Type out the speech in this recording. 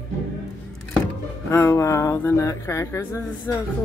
Oh wow, the nutcrackers. This is so cool.